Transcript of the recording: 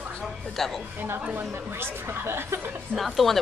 The devil. And not the one that wears Prada. Not the one that